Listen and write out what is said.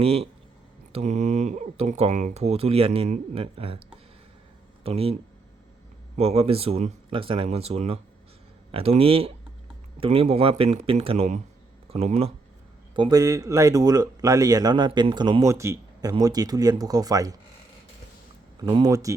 นี้ ตรงกล่องภูทุเรียนนี่นะตรงนี้ บอกว่าเป็นศูนย์ลักษณะเหมือนศูนย์เนาะ ตรงนี้บอกว่าเป็นขนม ขนมเนาะ ผมไปไล่ดูรายละเอียดแล้วนะเป็นขนมโมจิโมจิทุเรียนภูเขาไฟ ขนมโมจิ